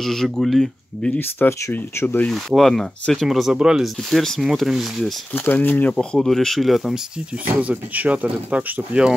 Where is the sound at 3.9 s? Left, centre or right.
Centre.